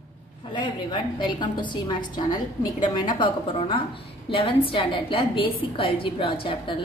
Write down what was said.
Hello everyone, welcome to Sri Maths channel. இன்றைக்கி நம்ம என்ன பார்க்க போகிறோம்னா 11th ஸ்டாண்டர்டில் பேசிக் அல்ஜிப்ரா சாப்டரில்.